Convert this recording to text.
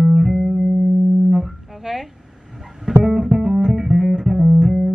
Okay?